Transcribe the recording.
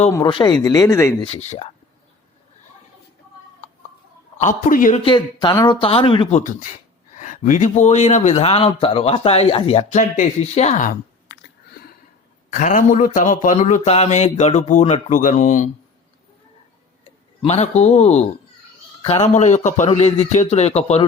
మృష అయింది, లేనిదైంది శిష్య. అప్పుడు ఎరుకే తనను తాను విడిపోతుంది. విడిపోయిన విధానం తర్వాత అది ఎట్లంటే శిష్య, కరములు తమ పనులు తామే గడుపునట్లుగను. మనకు కరముల యొక్క పనులేంది, చేతుల యొక్క పనులు.